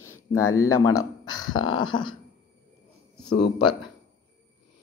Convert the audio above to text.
നല്ല മണം, ആഹാ, സൂപ്പർ.